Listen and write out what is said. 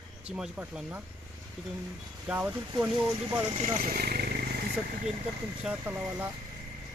चिमाजी पाटलांना की गावातील कोणी ओली बाळंतीण असेल ती सती गेली तर तुमच्या तलावाला.